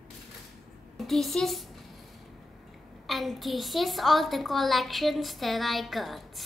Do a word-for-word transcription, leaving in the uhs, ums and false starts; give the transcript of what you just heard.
This is and this is all the collections that I got.